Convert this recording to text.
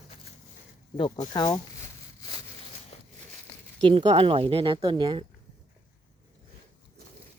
ดกกว่าเขา กินก็อร่อยด้วยนะต้นเนี้ย